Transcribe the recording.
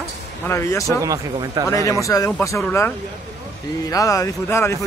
Maravilloso. Poco más que comentar. Ahora iremos a un paseo rural. Y nada, a disfrutar, a disfrutar.